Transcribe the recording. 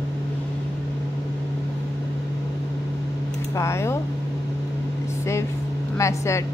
File, save method.